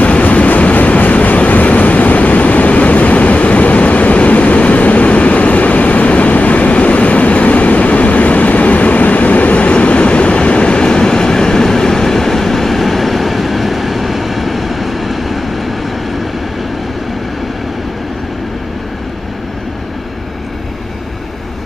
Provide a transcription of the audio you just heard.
(no speech)